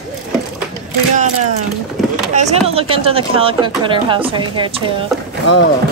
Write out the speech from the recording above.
We got, I was gonna look into the Calico Critter house right here too. Oh.